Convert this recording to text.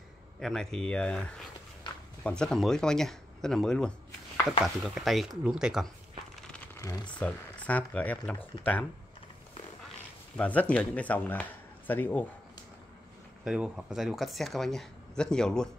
Em này thì còn rất là mới các bác nhé, rất là mới luôn. Tất cả từ các cái tay lúm tay cầm. Đấy, Sharp GF508. Và rất nhiều những cái dòng là radio hoặc là radio cassette các bác nhé, rất nhiều luôn.